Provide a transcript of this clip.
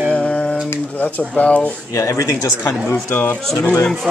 And that's about... Yeah, everything just kind of moved up. So moving